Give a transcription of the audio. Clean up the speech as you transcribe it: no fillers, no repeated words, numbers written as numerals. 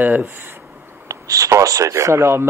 Spas Seyda. Selamet.